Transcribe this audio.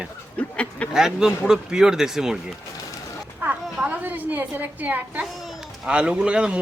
একদম পুরো পিওর দেশি মুরগি। ভালো জিনিস নিয়েছে একটা। আলুগুলো কেন?